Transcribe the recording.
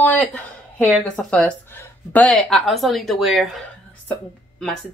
Hair that's a fuss. But I also need to wear my